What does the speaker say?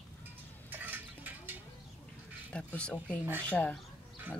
Tapos okay na siya.